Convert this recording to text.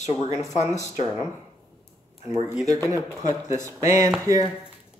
So we're going to find the sternum, and we're either going to put this band here.